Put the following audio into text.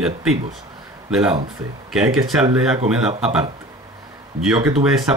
Directivos de la ONCE, que hay que echarle a comer aparte. Yo que tuve esa